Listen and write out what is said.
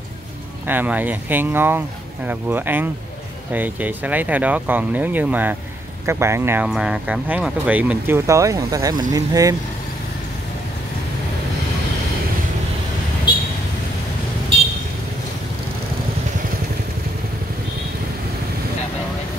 Mà khen ngon hay là vừa ăn thì chị sẽ lấy theo đó. Còn nếu như mà các bạn nào mà cảm thấy mà cái vị mình chưa tới thì mình có thể mình nêm thêm.